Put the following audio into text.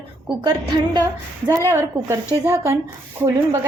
Cooker थंड झाल्यावर कुकरचे झाकण खोलून बघा.